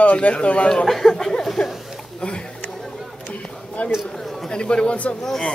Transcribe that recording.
Dolor de estómago. Anybody want something else?